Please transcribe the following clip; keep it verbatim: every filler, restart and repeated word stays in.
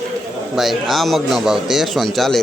ભાઈ, આ મગનો ભાવ તેરસો ને ચાલીસ.